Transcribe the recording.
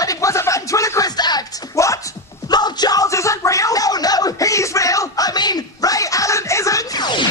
It was a ventriloquist act. What? Lord Charles isn't real? No, no, he's real. I mean, Ray Allen isn't.